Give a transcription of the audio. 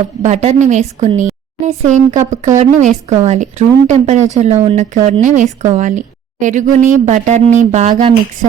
బటర్ని వేసుకుని same cup కర్డ్ని వేసుకోవాలి. Room టెంపరేచర్లో ఉన్న కర్డ్ని వేసుకోవాలి. పెరుగుని బటర్ని బాగా మిక్స్.